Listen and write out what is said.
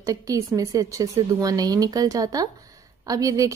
तक कि इसमें से अच्छे से धुआं नहीं निकल जाता। अब ये देखिए।